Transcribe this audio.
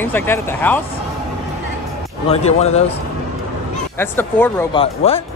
Games like that at the house? You want to get one of those? That's the Ford robot. What?